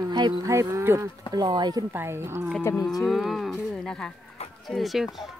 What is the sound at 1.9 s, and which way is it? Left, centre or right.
Cattle, right.